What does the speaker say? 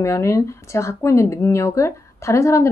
보면은 제가 갖고 있는 능력을 다른 사람들.